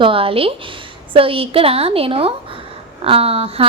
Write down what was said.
So ఇక్కడ నేను.